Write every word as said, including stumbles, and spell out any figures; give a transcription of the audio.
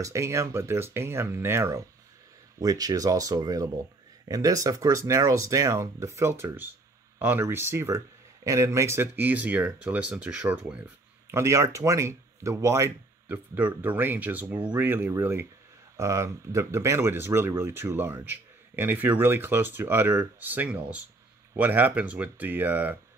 A M, but there's A M narrow, which is also available. And this, of course, narrows down the filters on the receiver, and it makes it easier to listen to shortwave. On the R twenty, the wide, the, the, the range is really, really, um, the, the bandwidth is really, really too large. And if you're really close to other signals, what happens with the, uh,